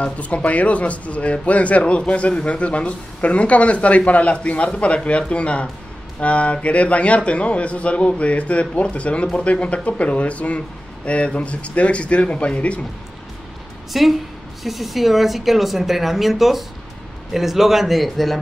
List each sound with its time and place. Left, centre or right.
0.0 s speech: left
13.9 s a woman's voice: centre